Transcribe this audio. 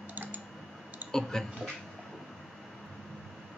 Open.